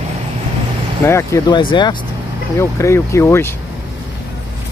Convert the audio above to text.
Né, aqui do Exército. Eu creio que hoje.